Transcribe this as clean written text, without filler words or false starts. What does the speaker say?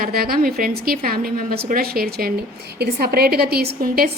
సరదాగా మీ ఫ్రెండ్స్కి, family members కూడా షేర్ చేయండి. ఇది సపరేట్గా తీసుకుంటే.